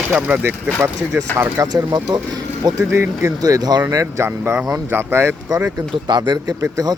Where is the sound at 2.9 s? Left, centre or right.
Right.